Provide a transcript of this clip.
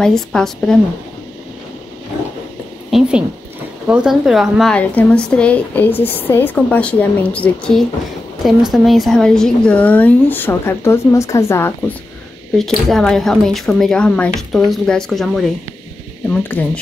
Mais espaço pra mim. Enfim, voltando para o armário, temos esses seis compartilhamentos aqui. Temos também esse armário gigante, ó, cabe todos os meus casacos. Porque esse armário realmente foi o melhor armário de todos os lugares que eu já morei. É muito grande.